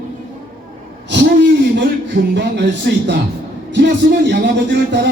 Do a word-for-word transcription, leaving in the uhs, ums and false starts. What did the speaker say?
허위임을 금방 알 수 있다. 김학수는 양아버지를 따라.